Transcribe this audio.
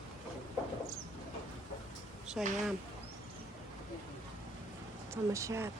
สวยงาม ธรรมชาติ